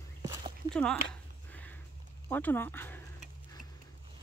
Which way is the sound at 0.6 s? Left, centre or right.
Centre.